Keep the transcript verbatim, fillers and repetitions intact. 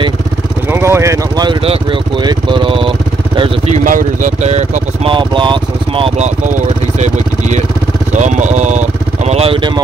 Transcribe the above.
We're gonna go ahead and load it up real quick, but uh, there's a few motors up there, a couple small blocks and a small block forward he said we could get. So I'm gonna, uh, I'm gonna load them.